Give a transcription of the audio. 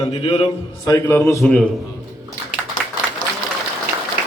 Diliyorum, saygılarımı sunuyorum.